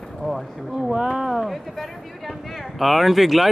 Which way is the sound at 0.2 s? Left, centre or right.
Left.